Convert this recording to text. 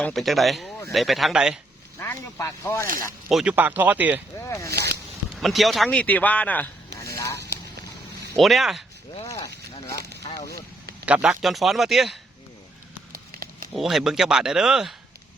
เป็นจังใดได้ไปทางใด นั่นอยู่ปากท่อนั่นล่ะ โอ้อยู่ปากท่อติ เออนั่นล่ะ มันเที่ยวทางนี้ติว่าน่ะ นั่นล่ะ โอ้เนี่ย เออนั่นล่ะให้เอารถ กับดักจอนฟอนว่าติโอ้ให้เบิ่งจักบาทได้เด้อ